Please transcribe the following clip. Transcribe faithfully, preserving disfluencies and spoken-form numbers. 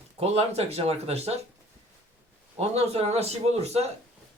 Kollarını takacağım arkadaşlar. Ondan sonra nasip olursa.